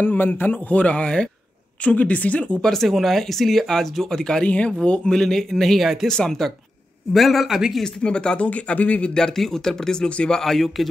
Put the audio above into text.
मंथन हो रहा है। चूंकि डिसीजन ऊपर से होना है, इसीलिए आज जो अधिकारी हैं वो मिलने नहीं आए थे शाम तक। बहरहाल अभी की स्थिति में बता दूं कि अभी भी विद्यार्थी उत्तर प्रदेश लोक सेवा आयोग के जो